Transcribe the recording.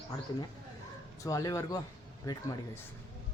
ಮಾಡ್ತೀನಿ. ಸೊ ಅಲ್ಲಿವರೆಗೂ ವೇಟ್ ಮಾಡಿ ಗೈಸ್.